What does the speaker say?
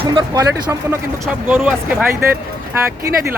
সুন্দর কোয়ালিটি সম্পন্ন কিন্তু সব গরু আজকে ভাইদের কিনে দিলাম।